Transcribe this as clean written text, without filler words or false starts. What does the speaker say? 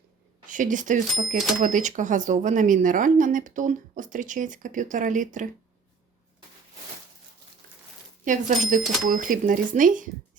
Ще дістаю з пакету водичка газована, мінеральна Нептун, Остріченська, 1,5 літри. Як завжди, купую хліб нарізний.